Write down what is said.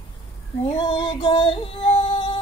Ugo.